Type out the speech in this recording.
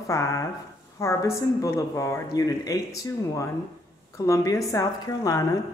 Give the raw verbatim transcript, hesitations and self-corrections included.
Five Harbison Boulevard, Unit eight two one, Columbia, South Carolina.